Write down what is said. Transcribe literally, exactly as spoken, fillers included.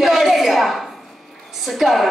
Indonesia. Segara.